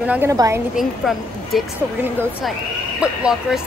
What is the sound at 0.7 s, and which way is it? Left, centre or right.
A woman's voice, centre.